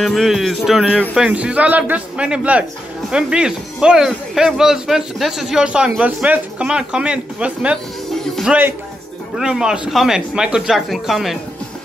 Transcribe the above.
Stony faces. I love this many black and peace. Hey, Will Smith, this is your song, Will Smith. Come on, comment, Will Smith. Drake, Bruno Mars, comment. Michael Jackson, comment.